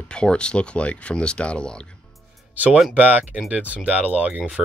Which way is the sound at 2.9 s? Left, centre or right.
Right.